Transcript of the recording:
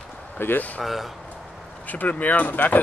I get it? Should put a mirror on the back of